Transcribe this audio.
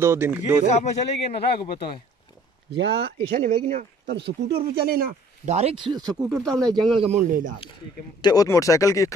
2 दिन। ये हिसाब में चलेगी ना, राह को पता है। या ऐसा नहीं होगी ना, तम स्कूटर पर चले ना, डायरेक्ट स्कूटर तो हमने जंगल का मुंड ले ला। ठीक है। ते उत मोटरसाइकिल की।